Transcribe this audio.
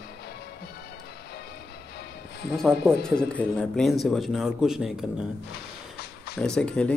बस आपको अच्छे से खेलना है, प्लेन से बचना है और कुछ नहीं करना है। ऐसे खेलें।